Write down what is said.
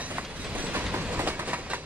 (no speech)